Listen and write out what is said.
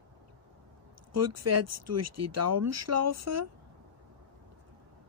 Rückwärts durch die Daumenschlaufe.